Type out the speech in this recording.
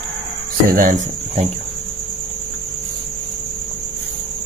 So இதான் answer. Thank you.